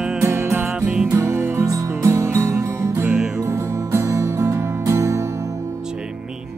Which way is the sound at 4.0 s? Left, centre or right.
Right.